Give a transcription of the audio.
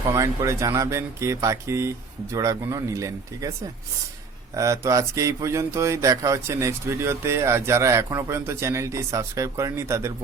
Comment করে জানাবেন কে পাখি জোড়াগুলো নিলেন, ঠিক আছে? তো আজকে এই পর্যন্তই, দেখা হচ্ছে নেক্সট ভিডিওতে। আর যারা এখনো পর্যন্ত চ্যানেলটি সাবস্ক্রাইব করেনি তাদের